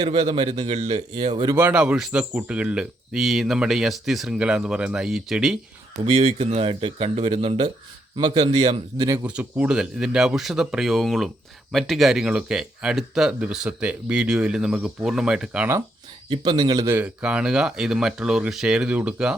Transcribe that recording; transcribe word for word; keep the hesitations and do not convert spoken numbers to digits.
ആയുർവേദ മരുന്നുകളിൽ ഒരുപാട് ഔഷധക്കൂട്ടുകളിൽ ഈ നമ്മുടെ ഈ അസ്ഥി ശൃംഖല എന്ന് പറയുന്ന ഈ ചെടി ഉപയോഗിക്കുന്നതായിട്ട് കണ്ടുവരുന്നുണ്ട്. നമുക്ക് എന്ത് ചെയ്യാം, ഇതിനെക്കുറിച്ച് കൂടുതൽ ഇതിൻ്റെ ഔഷധ പ്രയോഗങ്ങളും മറ്റു കാര്യങ്ങളൊക്കെ അടുത്ത ദിവസത്തെ വീഡിയോയിൽ നമുക്ക് പൂർണ്ണമായിട്ട് കാണാം. ഇപ്പം നിങ്ങളിത് കാണുക, ഇത് മറ്റുള്ളവർക്ക് ഷെയർ ചെയ്ത് കൊടുക്കുക.